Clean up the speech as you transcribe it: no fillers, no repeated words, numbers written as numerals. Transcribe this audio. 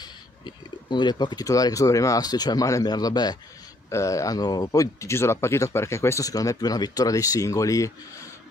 Uno dei pochi titolari che sono rimasti, cioè Mane e Bernabé, hanno poi deciso la partita, perché questa secondo me è più una vittoria dei singoli.